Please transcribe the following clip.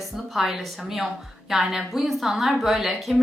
Paylaşamıyor. Yani bu insanlar böyle.